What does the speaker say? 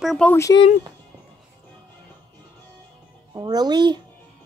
Potion? Really?